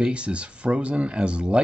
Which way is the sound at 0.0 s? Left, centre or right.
Right.